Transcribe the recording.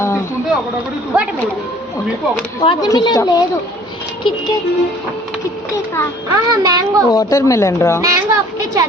తీసుకుంటే ఒకటొకటి 2 మీకు ఒకటి. వాటర్ మిలన్ లేదు. Kit cake, kit cake, ఆహా, mango. Water melon రా. మ్యాంగో ఒకటి.